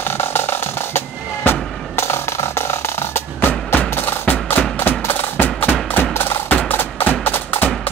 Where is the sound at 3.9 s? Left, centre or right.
Left.